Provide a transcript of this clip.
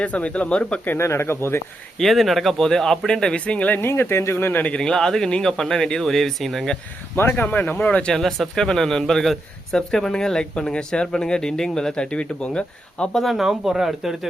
சமயத்தில் மறுபக்கம் என்ன நடக்க போகுது, ஏது நடக்க போகுது அப்படின்ற விஷயங்களை நீங்கள் தெரிஞ்சுக்கணும்னு நினைக்கிறீங்களா? அதுக்கு நீங்கள் பண்ண வேண்டியது ஒரே விஷயம் தாங்க. மறக்காம நம்மளோட சேனலை சப்ஸ்கிரைப் பண்ண நண்பர்கள் சப்ஸ்கிரைப் பண்ணுங்க, லைக் பண்ணுங்க, ஷேர் பண்ணுங்க, டிண்டிங் பெல்லை தட்டி விட்டு போங்க. அப்பதான் நாம் போடுற அடுத்தடுத்த.